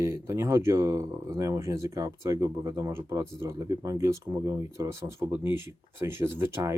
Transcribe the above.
To nie chodzi o znajomość języka obcego, bo wiadomo, że Polacy coraz lepiej po angielsku mówią i coraz są swobodniejsi w sensie zwyczajów.